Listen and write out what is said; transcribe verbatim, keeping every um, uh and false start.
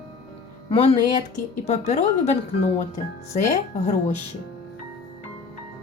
Монетки і паперові банкноти – це гроші.